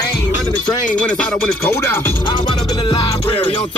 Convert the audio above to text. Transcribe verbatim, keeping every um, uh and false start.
Running the train when it's hot or when it's cold out. I ride up in the library on.